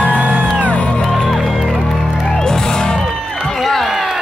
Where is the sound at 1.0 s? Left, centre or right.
Centre.